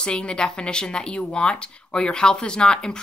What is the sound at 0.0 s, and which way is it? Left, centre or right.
Speech, left.